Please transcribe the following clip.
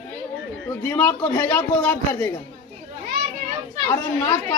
तो दिमाग को भेजा को गायब कर देगा। और नाक।